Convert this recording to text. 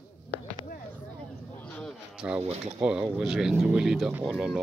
ها هو طلقوه، ها هو جاي عند الوالدة. oh là là.